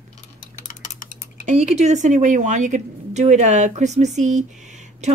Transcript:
And you could do this any way you want. You could do it a Christmassy tone.